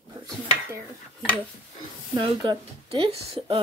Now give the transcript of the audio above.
Person right there. Yeah. Now we got this.